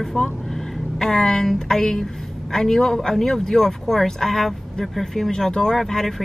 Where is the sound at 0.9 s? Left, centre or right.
Centre.